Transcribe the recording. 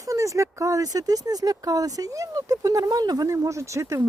Вони злякалися, десь не злякалися. І, ну, типу, нормально вони можуть жити в.